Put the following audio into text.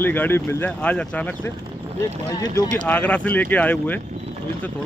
गाड़ी मिल जाए। आज अचानक से एक भाई है जो कि आगरा से लेके आए हुए हैं, तो इनसे थोड़ा।